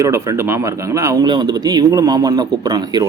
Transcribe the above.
ஹீரோட ஃப்ரெண்டு மாமா இருக்காங்களா, அவங்களும் வந்து பார்த்தீங்கன்னா இவங்களும் மாமான்னு தான் கூப்பிட்றாங்க ஹீரோ.